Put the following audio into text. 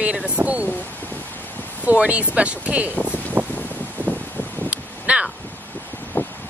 A school for these special kids. Now,